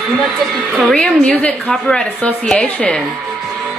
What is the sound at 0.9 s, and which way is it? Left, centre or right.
A woman's voice, centre.